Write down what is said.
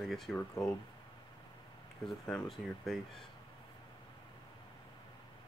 I guess you were cold because the fan was in your face.